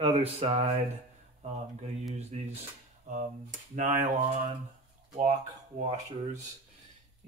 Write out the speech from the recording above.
Other side, I'm going to use these nylon lock washers.